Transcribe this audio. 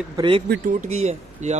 Break भी टूट गई है ये।